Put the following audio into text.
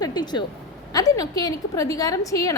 കെട്ടിച്ചു. അതിനൊക്കെ എനിക്ക് പ്രതികാരം ചെയ്യണം.